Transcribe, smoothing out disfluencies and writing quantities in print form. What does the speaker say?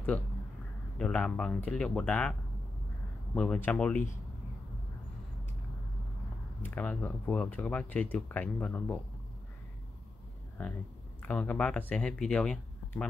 Tượng đều làm bằng chất liệu bột đá 10% poly. Các bác phù hợp cho các bác chơi tiểu cảnh và non bộ. Đấy. Cảm ơn các bác đã xem hết video nhé.